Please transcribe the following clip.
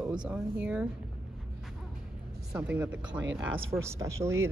Bows on here. Something that the client asked for specially.